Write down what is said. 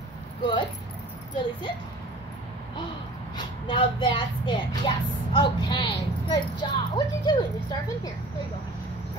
Good. Lily, sit. Now that's it. Yes. Okay. Good job. What are you doing? You starving? Here. There you go.